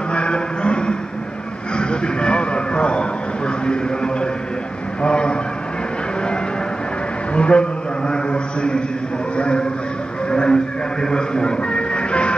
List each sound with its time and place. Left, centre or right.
0.1 s a sound: left
5.0 s a man's voice: centre
7.3 s a man's voice: left
8.1 s a sound: centre
9.4 s a man's voice: left
10.3 s music: centre